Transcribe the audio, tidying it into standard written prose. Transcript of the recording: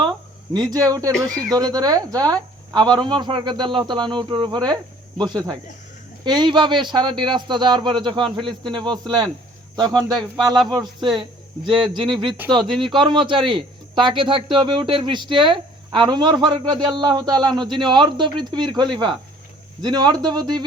নিজে উটের রশি ধরে ধরে যায়, আবার উমর ফারুক রাদিয়াল্লাহু তাআলা উটের উপরে বসে থাকে। এইভাবে সারাটি রাস্তা যাওয়ার পরে যখন ফিলিস্তিনে বসলেন, তখন দেখ পালা পড়ছে যে যিনি বৃত্ত, যিনি কর্মচারী, তাকে থাকতে হবে উটের পৃষ্ঠে, আর উমর ফারুক রাদিয়াল্লাহু তাআলা যিনি অর্ধ পৃথিবীর খলিফা, যিনি অর্ধ পৃথিবীর।